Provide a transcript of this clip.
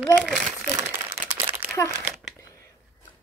Ვერ. ჰა.